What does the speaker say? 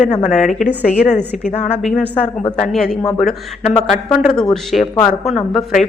நம்ம அடிக்கடி செய்கிற ரெசிபி தான். ஆனால் பிகினர்ஸாக இருக்கும்போது தண்ணி அதிகமாக போய்டும். நம்ம கட் பண்ணுறது ஒரு ஷேப்பாக இருக்கும், நம்ம ஃப்ரை.